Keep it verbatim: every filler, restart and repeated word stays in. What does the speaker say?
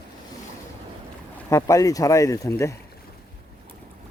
아, 빨리 자라야 될 텐데.